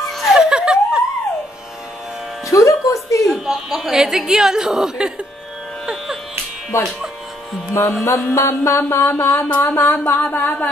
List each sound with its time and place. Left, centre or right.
0.0 s laughter: centre
0.3 s laughter: centre
2.4 s speech: left
3.4 s a woman's voice: centre
6.7 s mantra: left
8.0 s mantra: left
8.4 s speech: left
8.7 s a sound: left
9.6 s a sound: left